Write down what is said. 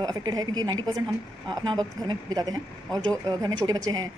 Affected है क्योंकि 90% हम अपना वक्त घर में बिताते हैं और जो घर में छोटे बच्चे हैं।